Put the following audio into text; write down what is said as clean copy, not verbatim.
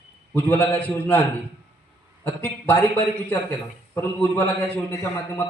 Ujjwala gas योजना आणली. अगदी बारीक बारीक विचार केला, परंतु उज्ज्वला गॅस योजनेच्या माध्यमातून.